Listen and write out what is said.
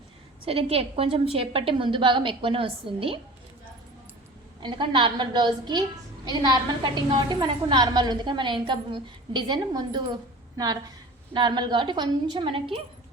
So దీనికి కొంచెం shape పట్టి ముందు భాగం ఎక్కువనే వస్తుంది, ఎందుకంటే నార్మల్ బ్లౌజ్కి ఇది నార్మల్ కటింగ్ కాబట్టి మనకు నార్మల్ ఉంది, కానీ మన ఇంకా డిజైన్ ముందు నార్మల్ కాబట్టి కొంచెం మనకి.